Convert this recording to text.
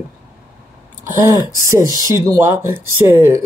Ces Chinois, ces